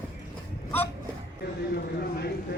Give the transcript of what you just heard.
Up.